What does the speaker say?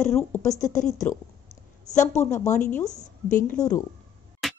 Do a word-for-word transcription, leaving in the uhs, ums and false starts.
ಉಪಸ್ಥಿತರಿದ್ದರು. ಸಂಪೂರ್ಣ ವಾಣಿ ನ್ಯೂಸ್, ಬೆಂಗಳೂರು.